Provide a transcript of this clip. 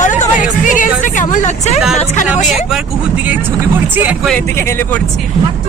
তোমার এক্সপেরিয়েন্সটা কেমন লাগছে মাঝখানে বসে? একবার কুহুর দিকে ঝুঁকে পড়ছি, একবার এদিকে হেলে পড়ছি।